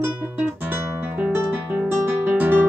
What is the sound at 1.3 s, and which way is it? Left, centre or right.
Music, right.